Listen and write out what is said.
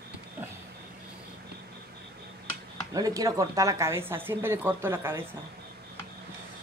No le quiero cortar la cabeza, siempre le corto la cabeza.